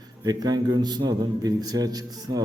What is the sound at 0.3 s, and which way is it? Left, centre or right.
A man's voice, centre.